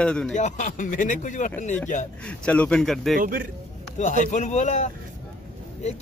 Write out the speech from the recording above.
था तूने? क्या मैंने कुछ ऑर्डर नहीं किया। चल ओपन कर दे। तो फिर तो आईफोन बोला। ये।